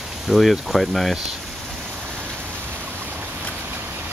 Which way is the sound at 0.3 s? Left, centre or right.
Centre.